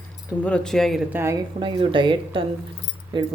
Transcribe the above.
ತುಂಬ ರುಚಿಯಾಗಿರುತ್ತೆ. ಹಾಗೆ ಕೂಡ ಇದು ಡಯೆಟ್ ಅಂತ ಹೇಳ್ಬೋದು.